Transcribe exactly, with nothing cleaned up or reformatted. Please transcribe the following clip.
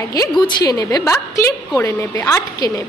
ব্যাগে গুছিয়ে নেবে বা ক্লিপ করে নেবে, আটকে নেবে।